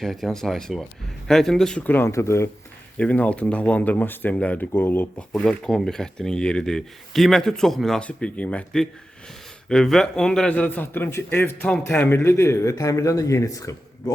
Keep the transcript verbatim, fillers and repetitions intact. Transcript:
Həyətyan sahəsi var. Həyətində su krantıdır. Evin altında havalandırma sistemləri də qoyulub. Bax, burada kombi xəttinin yeridir. Qiyməti çox münasib bir qiymətdir. E, Və onu da nəzərdə çatdırım ki, ev tam təmirlidir və təmirdən də yeni çıxıb.